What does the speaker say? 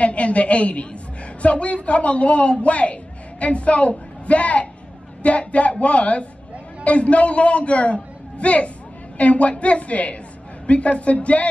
In the 80s. So we've come a long way. And so that was is no longer this and what this is. Because today